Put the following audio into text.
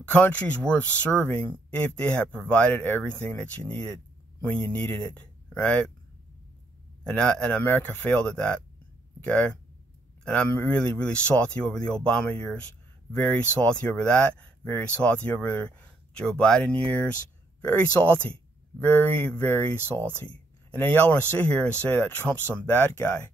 Country's worth serving if they have provided everything that you needed when you needed it, right? And America failed at that, okay? And I'm really, really salty over the Obama years. Very salty over that. Very salty over Joe Biden years. Very salty. Very, very salty. And then y'all want to sit here and say that Trump's some bad guy.